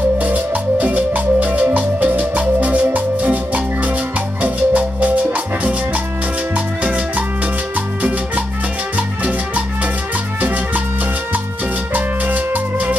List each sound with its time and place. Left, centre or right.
0.2 s music: right
11.9 s music: right